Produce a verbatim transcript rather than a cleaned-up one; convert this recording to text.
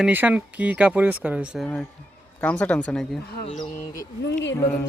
নিশান কি কাপড় ইউজ করা হয়েছে? গামছা টামছা নাকি? লুঙ্গি। লুঙ্গি।